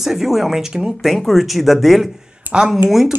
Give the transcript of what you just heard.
Você viu realmente que não tem curtida dele há muito